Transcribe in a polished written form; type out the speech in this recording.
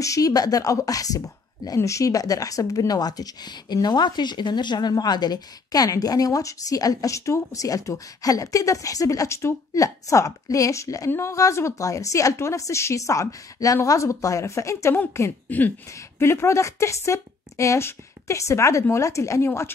شيء بقدر أحسبه، لأنه شيء بقدر أحسبه بالنواتج. النواتج إذا نرجع للمعادلة، كان عندي NaOH، ClH2 و Cl2. هلا بتقدر تحسب ال H2؟ لا، صعب. ليش؟ لأنه غازه بالطاير. Cl2 نفس الشيء صعب لأنه غازه بالطايرة. فأنت ممكن بال product تحسب إيش؟ تحسب عدد مولات ال NaOH.